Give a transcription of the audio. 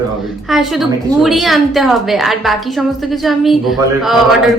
হ্যাঁ, শুধু গুড়ই আনতে হবে, আর বাকি সমস্ত কিছু আমি অর্ডার।